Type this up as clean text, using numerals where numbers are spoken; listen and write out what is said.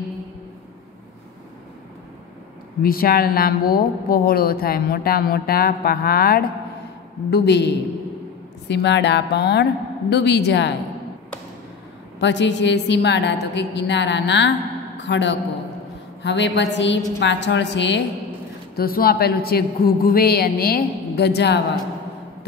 વિશાળ, લાંબો, પહોળો થાય. મોટા મોટા પહાડ ડૂબે, સીમાડા પણ ડૂબી જાય. પછી છે સીમાડા, તો કે કિનારાના ખડકો. હવે પછી પાછળ છે તો શું આપેલું છે? ઘૂઘવે અને ગજાવા.